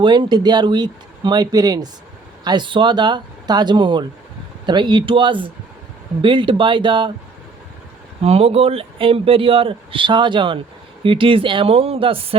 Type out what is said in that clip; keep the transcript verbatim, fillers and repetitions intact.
Went there with my parents. I saw the Taj Mahal. তারপরে, it was built by the Mughal Emperor Shah Jahan. It is among the.